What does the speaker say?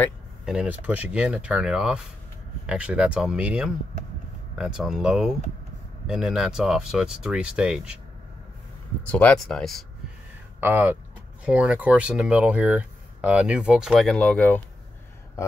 And then just push again to turn it off. Actually, that's on medium, that's on low, and then that's off. So it's 3-stage. So that's nice. Horn, of course, in the middle here. New Volkswagen logo.